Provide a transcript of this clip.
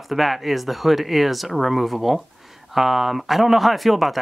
Off the bat is the hood is removable. I don't know how I feel about that.